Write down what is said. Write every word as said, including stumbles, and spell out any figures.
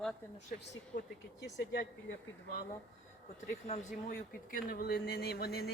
Ну, ще всі котики, ті сидять біля підвала, котрих нам зимою підкинули, не, не, вони не.